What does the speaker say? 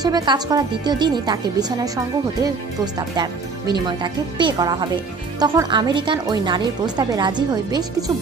হিসেবে কাজ করার দ্বিতীয় দিনই তাকে বিছানার সঙ্গ হতে প্রস্তাব দেন, বিনিময়ে তাকে পে করা হবে। তখন আমেরিকান ওই নারীর প্রস্তাবে রাজি হয়ে বেশ কিছু।